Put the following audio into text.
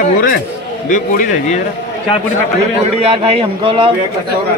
पूरे दो पूड़ी दे दिए जरा। चार पूड़ी यार भाई हमको लाओ।